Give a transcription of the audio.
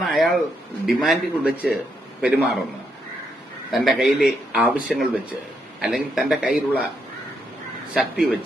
അയാൾ ഡിമാൻഡുകൾ വെച്ച് പെരുമാറുന്നത്. തന്റെ കയ്യിലെ ആവശ്യങ്ങൾ വെച്ച്, അല്ലെങ്കിൽ തന്റെ കയ്യിലുള്ള ശക്തി വെച്ച്.